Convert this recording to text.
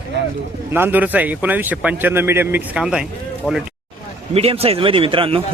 नांदूरचा आहे. 1995 medium mix कांदा आहे. क्वालिटी मीडियम साईजमध्ये मित्रांनो.